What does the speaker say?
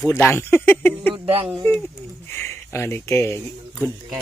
พูดดัง พูดดัง นี่แก้คุณ